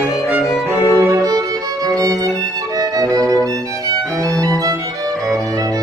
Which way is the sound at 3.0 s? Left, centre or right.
Right.